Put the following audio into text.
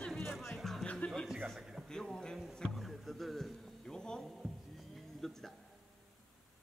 どっちが先だ。両方。どっちだ。